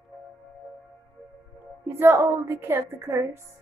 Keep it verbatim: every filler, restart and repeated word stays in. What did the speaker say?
These are all the characters.